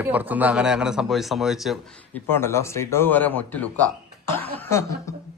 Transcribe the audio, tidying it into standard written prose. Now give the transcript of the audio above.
പുറത്തുനിന്ന് അങ്ങനെ അങ്ങനെ സംഭവിച്ച് സംഭവിച്ച് ഇപ്പൊ ഉണ്ടല്ലോ സ്ട്രീറ്റ് ഡോഗ് വരെ മൊറ്റ ലുക്കാ.